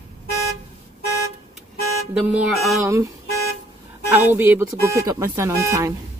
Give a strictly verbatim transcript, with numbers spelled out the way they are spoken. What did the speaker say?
The more um I won't be able to go pick up my son on time.